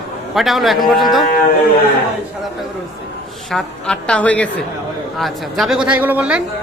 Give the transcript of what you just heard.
কয়টা হলো এখন পর্যন্ত? 7-8টা হয়ে গেছে। আচ্ছা, যাবে কোথায় এগুলো বললেন?